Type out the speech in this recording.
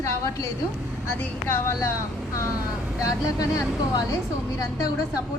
రావట్లేదు. అది ఇంకా వాళ్ళ బ్యాడ్ లక్ అనే అనుకోవాలి. సో మీరంతా కూడా సపోర్ట్.